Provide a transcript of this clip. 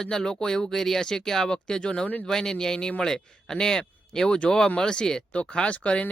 લોકો એવું કહી રહ્યા છે કે આ વખતે જો નવનીતભાઈને ન્યાય નહીં મળે અને એવું જોવા મળશે તો ખાસ કરીને.